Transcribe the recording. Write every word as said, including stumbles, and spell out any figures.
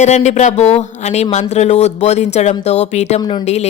రండి ప్రభు అని మంత్రులు ఉద్బోధించడంతో పీఠం నుండి.